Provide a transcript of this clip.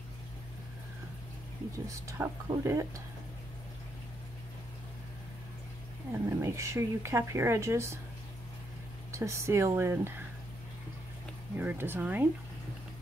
You just top coat it and then make sure you cap your edges to seal in your design.